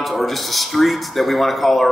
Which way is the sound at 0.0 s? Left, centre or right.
Centre.